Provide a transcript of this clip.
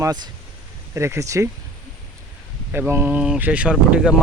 মাছ রেখেছি এবং সেই সরপুঁটি।